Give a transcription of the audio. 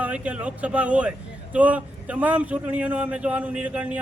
હોય કે લોકસભા હોય, તો તમામ ચૂંટણીઓનો અમે જો આનું નિરાકરણ નહીં.